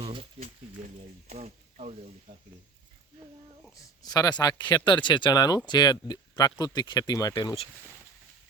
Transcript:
સરસ. આ ખેતર છે ચણાનું, જે પ્રાકૃતિક ખેતી માટેનું છે.